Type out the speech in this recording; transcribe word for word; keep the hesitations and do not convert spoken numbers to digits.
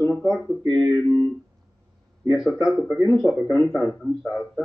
Sono accorto che mh, mi è saltato, perché non so perché ogni tanto mi salta.